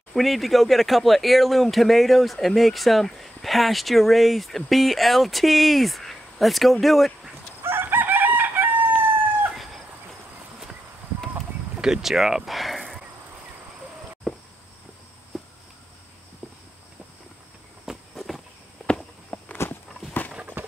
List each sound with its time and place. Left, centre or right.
0.1 s speech: centre
7.6 s chicken: right
11.7 s speech: centre
15.3 s a sound: centre
17.8 s walk: centre
19.3 s walk: left
20.6 s a sound: right